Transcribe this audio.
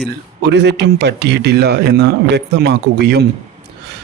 ഒരു തെറ്റും പറ്റിയിട്ടില്ല എന്ന് വ്യക്തമാക്കുകയും.